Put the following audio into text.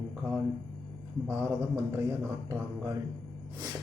பாரதம் அன்றைய நாற்றாங்கால்.